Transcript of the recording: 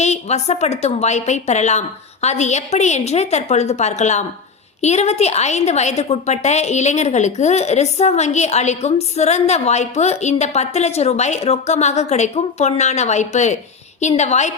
வசப்படுத்தும் வாய்ப்பை பெறலாம். அது எப்படி என்று தற்பொழுது பார்க்கலாம். 25 வயதுக்குட்பட்ட இளைஞர்களுக்கு ரிசர்வ் வங்கி அளிக்கும் சிறந்த வாய்ப்பு இந்த 10 லட்சம் ரூபாய் ரொக்கமாக கிடைக்கும் பொன்னான வாய்ப்பு. இந்த வாய்ப்பு.